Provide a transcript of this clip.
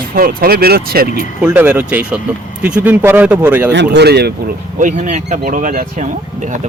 সবে বেরোচ্ছে আর কি। ফুলটা বেরোচ্ছে এই সদ্য, কিছুদিন পরে হয়তো ভরে যাবে। হ্যাঁ, ভরে যাবে পুরো। ওইখানে একটা বড় গাছ আছে আমার, দেখাতে।